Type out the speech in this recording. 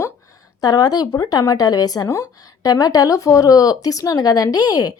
తర్వాత ఇప్పుడు టమాటాలు వేసాను. టమాటాలు 4 తీసుకున్నాను కదండి.